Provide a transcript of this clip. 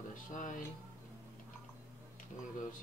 Other side. You want to go to